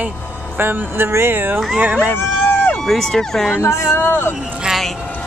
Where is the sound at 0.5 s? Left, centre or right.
Right.